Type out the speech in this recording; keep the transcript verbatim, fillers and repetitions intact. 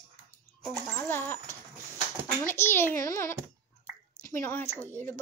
We'll buy that. I'm gonna eat it here in a minute. We don't actually eat it, but.